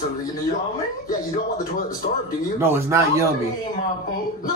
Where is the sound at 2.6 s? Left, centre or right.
Centre.